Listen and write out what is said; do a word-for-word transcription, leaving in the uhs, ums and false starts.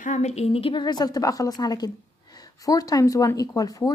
هعمل إيه؟ نجيب ال result بقى خلاص على كده. four times one equal four.